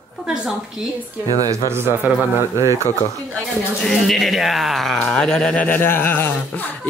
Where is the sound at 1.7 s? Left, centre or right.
Right.